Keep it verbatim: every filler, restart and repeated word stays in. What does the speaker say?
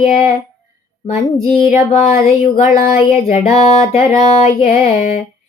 மஞ்சீரபாதயுகளாய ஜடாதராய.